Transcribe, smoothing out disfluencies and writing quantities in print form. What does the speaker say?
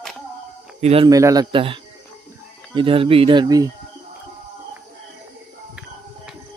इधर मेला लगता है, इधर भी, इधर भी।